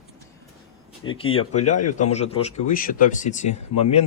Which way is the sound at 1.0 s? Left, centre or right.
Left.